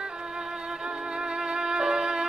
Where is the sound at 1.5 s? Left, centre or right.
Centre.